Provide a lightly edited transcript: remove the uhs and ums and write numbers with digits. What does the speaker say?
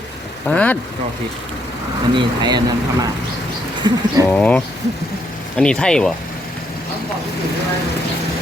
ปาด ก็ผิดอันนี้ไทยอันนั้นพม่า อ๋อ อันนี้ไทยบ่?